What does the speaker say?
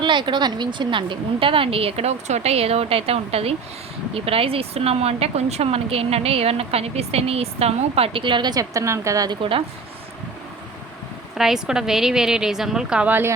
ఎక్కడో కనిపించిందండి, ఉంటుందండి ఎక్కడో ఒక చోట ఏదో ఒకటి అయితే ఉంటుంది. ఈ ప్రైస్ ఇస్తున్నాము అంటే కొంచెం మనకి ఏంటంటే ఏమన్నా కనిపిస్తేనే ఇస్తాము, పర్టికులర్గా చెప్తున్నాను కదా. అది కూడా ప్రైస్ కూడా very very reasonable. కావాలి.